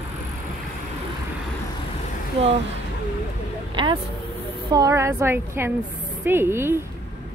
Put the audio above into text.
Well, as far as I can see,